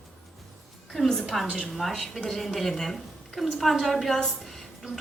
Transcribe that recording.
Kırmızı pancarım var ve de rendeledim. Kırmızı pancar biraz